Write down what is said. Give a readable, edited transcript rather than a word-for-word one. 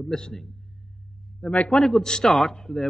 Listening. They make quite a good start for their